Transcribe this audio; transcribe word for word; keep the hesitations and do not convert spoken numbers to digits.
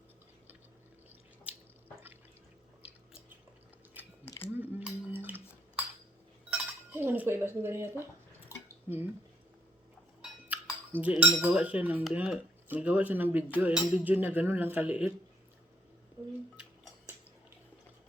Mm-mm. Ay, ano po ibas ko ganyan natin? Hmm. Hindi, nagawa siya ng nagawa siya ng video. Yung video niya ganun lang kaliit. Mm.